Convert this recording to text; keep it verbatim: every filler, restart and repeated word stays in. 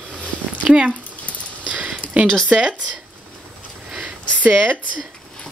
Come here. Angel, sit. Sit.